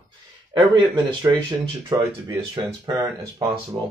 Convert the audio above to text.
Every administration should try to be as transparent as possible.